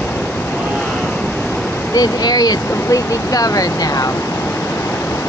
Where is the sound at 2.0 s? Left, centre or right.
Left.